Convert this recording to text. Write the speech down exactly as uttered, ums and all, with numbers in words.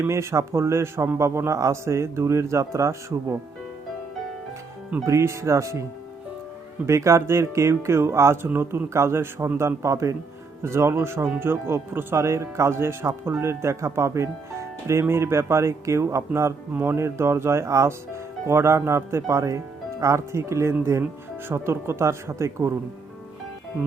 প্রেমে সাফল্যের সম্ভাবনা আছে, দূরের যাত্রা শুভ। বৃষ রাশি, বেকারদের কেউ কেউ আজ নতুন কাজের সন্ধান পাবেন। জনসংযোগ ও প্রচারের কাজে সাফল্যের দেখা পাবেন। প্রেমের ব্যাপারে কেউ আপনার মনের দরজায় আজ কড়া নাড়তে পারে। আর্থিক লেনদেন সতর্কতার সাথে করুন।